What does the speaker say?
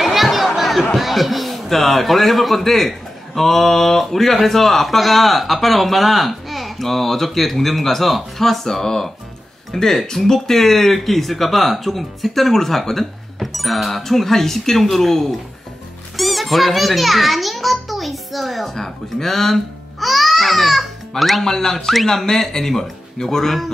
자, 거래를 해볼 건데, 우리가 그래서 아빠랑 엄마랑 네. 어저께 동대문 가서 사왔어. 근데 중복될 게 있을까봐 조금 색다른 걸로 사왔거든? 자, 총 한 20개 정도로 근데 거래를 하기로 했는데 아닌 것도 있어요. 자, 보시면 처음에 말랑말랑 7남매 애니멀 요거를.